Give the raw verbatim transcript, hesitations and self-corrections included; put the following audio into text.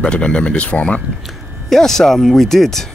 Better than them in this format? Yes, um, we did.